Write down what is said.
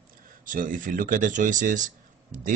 So if you look at the choices, this